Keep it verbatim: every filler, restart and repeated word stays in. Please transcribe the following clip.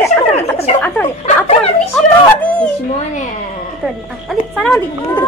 അത്ര മതി, അത്ര മതി, അത്ര മതി. മോനെ. അത്ര മതി, ആ, മതി, സാധനം മതി.